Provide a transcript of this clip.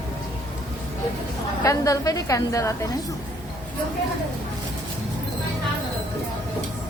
Candle, pwede candle ate na.